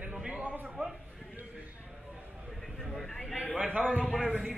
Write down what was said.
¿El domingo vamos a jugar? El sábado no puede venir.